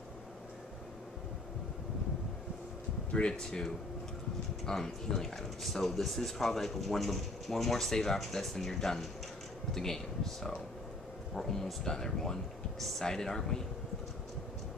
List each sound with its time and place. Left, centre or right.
3.1 s speech: left
3.3 s speech: centre